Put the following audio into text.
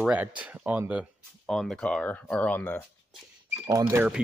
Correct on the car, or on their piece.